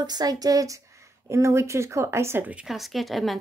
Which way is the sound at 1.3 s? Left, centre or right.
Right.